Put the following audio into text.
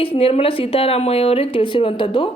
ನಿರ್ಮಲಾ ಸೀತಾರಾಮಯ್ಯ ಅವರೇ ತಿಳಿಸಿರುವಂಥದ್ದು.